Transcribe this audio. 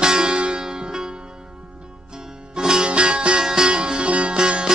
(no speech)